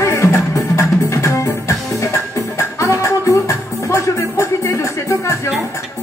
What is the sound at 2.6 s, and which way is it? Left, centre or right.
Music, left.